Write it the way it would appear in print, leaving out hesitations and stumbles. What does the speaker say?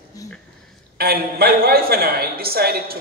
And my wife and I decided to